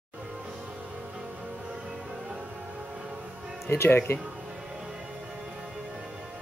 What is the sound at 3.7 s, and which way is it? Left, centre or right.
Speech, left.